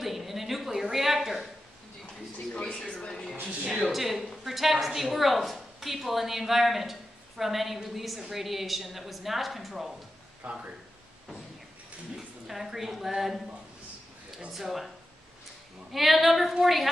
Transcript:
In a nuclear reactor? Decrease exposure to radiation. To protect the world, people, and the environment from any release of radiation that was not controlled. Concrete. Concrete, lead, and so on. And number 40,